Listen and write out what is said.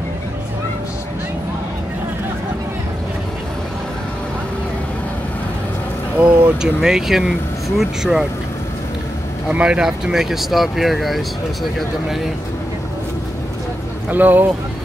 Oh, Jamaican food truck. I might have to make a stop here, guys. Let's look at the menu. Hello.